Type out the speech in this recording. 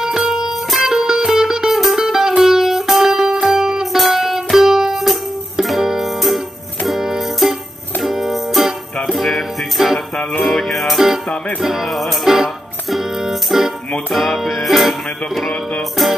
Τα ψεύτικα τα λόγια τα μεγάλα μου τα 'πες με το πρώτο.